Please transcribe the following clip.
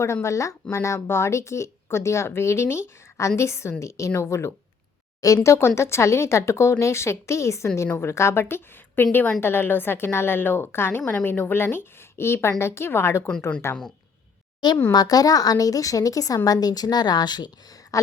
వల్ల మన బాడీకి కొద్దిగా వేడిని అందిస్తుంది ఈ నువ్వులు. ఎంతో కొంత చలిని తట్టుకునే శక్తి ఇస్తుంది నువ్వులు. కాబట్టి పిండి వంటలలో, సకినాలలో కానీ మనం ఈ నువ్వులని ఈ పండగకి వాడుకుంటుంటాము. మకర అనేది శనికి సంబంధించిన రాశి.